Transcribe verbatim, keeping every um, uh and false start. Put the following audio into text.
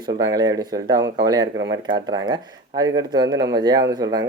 சொல்கிறாங்களே அப்படின்னு சொல்லிட்டு அவங்க கவலையாக இருக்கிற மாதிரி காட்டுறாங்க. அதுக்கடுத்து வந்து நம்ம ஜெயா வந்து சொல்கிறாங்க.